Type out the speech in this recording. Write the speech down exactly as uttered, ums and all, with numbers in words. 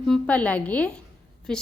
ಸಿಂಪಲ್ಲಾಗಿ. ಫಿಶ್.